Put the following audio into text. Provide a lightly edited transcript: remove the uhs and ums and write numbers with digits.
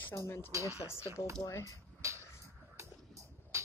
So meant to be a festival boy.